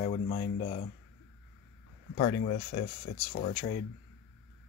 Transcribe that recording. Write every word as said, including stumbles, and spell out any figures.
I wouldn't mind uh, parting with if it's for a trade.